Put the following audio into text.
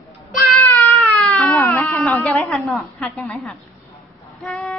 ฮักน้องนะ ฮักน้องจั่งใด ฮักน้อง ฮักจั่งใด ฮัก ฮั